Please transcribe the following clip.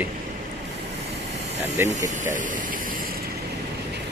การเล่นไกลๆ